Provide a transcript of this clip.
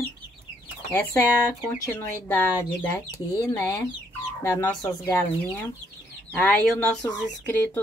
Essa é a continuidade daqui, né? Das nossas galinhas. Aí os nossos inscritos.